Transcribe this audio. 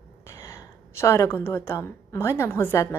S arra gondoltam, majdnem hozzád.